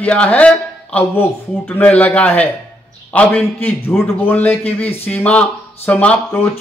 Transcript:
किया है, अब वो फूटने लगा है। अब इनकी झूठ बोलने की भी सीमा समाप्त हो।